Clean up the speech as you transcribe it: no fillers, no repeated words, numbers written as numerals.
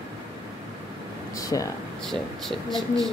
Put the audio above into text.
ச்சே ச்சே ச்சே.